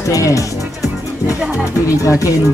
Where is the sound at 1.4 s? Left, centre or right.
Centre.